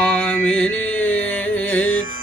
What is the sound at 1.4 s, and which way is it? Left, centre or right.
Music, centre.